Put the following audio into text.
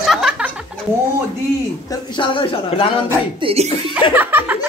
मोदी। चल इशारा कर, इशारा। प्रधानमंत्री। तेरी।